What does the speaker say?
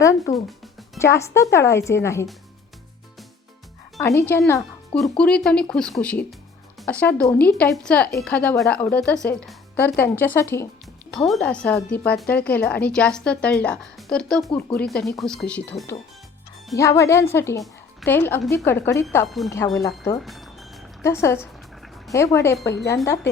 परंतु जास्त तळायचे नाहीत. आणि ज्यांना कुरकुरीत आणि खुसखुशीत अशा दोन्ही टाईपचा एखादा वडा आवडत असेल तर त्यांच्यासाठी थोडासा अगदी पातळ केलं आणि जास्त तळला तर तो कुरकुरीत आणि खुसखुशीत होतो. ह्या वड्यांसाठी तेल अगदी कडकडीत तापवून घ्यावं लागतं. तसंच हे वडे पहिल्यांदा.